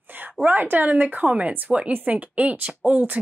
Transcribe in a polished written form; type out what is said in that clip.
Write down in the comments what you think each